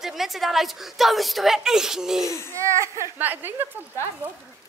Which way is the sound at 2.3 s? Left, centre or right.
Left.